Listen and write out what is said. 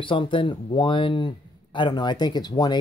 Something, one, I don't know, I think it's 1